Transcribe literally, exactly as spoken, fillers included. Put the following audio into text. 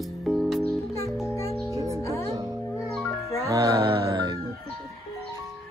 It's a frog. Frog.